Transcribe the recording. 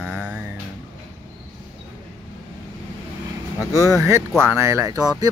Đấy. Và cứ hết quả này lại cho tiếp.